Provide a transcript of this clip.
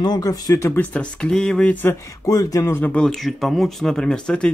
Много, все это быстро склеивается, кое-где нужно было чуть-чуть помучиться, например, с этой.